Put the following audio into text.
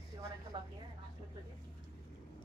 Do you want to come up here and I'll switch with you?